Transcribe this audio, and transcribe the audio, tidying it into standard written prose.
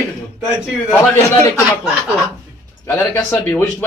Tá tímido. Fala a verdade aqui, Marcão. Pô, galera quer saber, hoje tu vai.